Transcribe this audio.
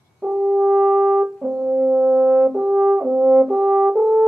(no speech)